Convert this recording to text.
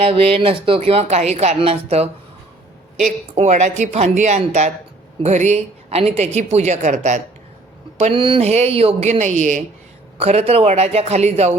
वेळ नसतो किंवा काही कारणास्तव एक वडाची फांदी आणतात घरी आणि त्याची पूजा करतात, पण हे योग्य नाही आहे. खरं तर वडाच्या खाली जाऊन.